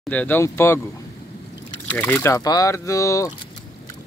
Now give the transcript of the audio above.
De Don Poco. Viejita Pardo.